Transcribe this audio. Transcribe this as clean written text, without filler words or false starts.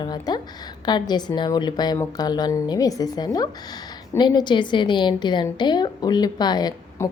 తర్వాత కట్ చేసిన ఉల్లిపాయ ముక్కలు అన్నీ వేసేసాను. నేను చేసేది ఏంటిదంటే ఉల్లిపాయ.